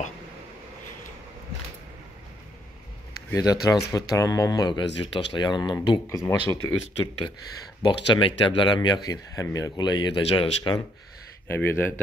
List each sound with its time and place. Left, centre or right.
3.3 s speech: left
6.0 s speech: left
7.8 s speech: left
9.8 s speech: left
11.4 s speech: left